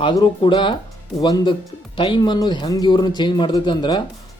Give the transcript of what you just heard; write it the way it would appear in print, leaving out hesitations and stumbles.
ಆದರೂ ಕೂಡ ಒಂದು ಟೈಮ್ ಅನ್ನೋದು ಹೆಂಗೆ ಇವ್ರನ್ನ ಚೇಂಜ್ ಮಾಡ್ತೈತೆ ಅಂದ್ರೆ.